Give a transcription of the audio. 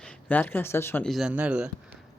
Ve arkadaşlar, şu an izleyenler de.